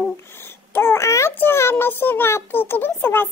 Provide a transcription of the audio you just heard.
तो आज जो है मैं शिवरात्रि के दिन सुबह।